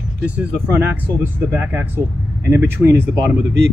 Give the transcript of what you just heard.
This is the front axle, this is the back axle, and in between is the bottom of the vehicle.